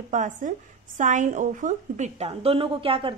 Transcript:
Pass sign of beta, दोनों को क्या कर